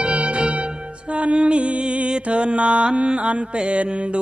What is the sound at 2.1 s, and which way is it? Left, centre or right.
Mantra, right.